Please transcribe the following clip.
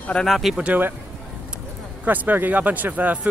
I don't know how people do it. Krusberg, you got a bunch of food.